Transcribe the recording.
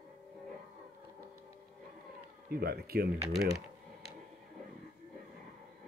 He's about to kill me for real.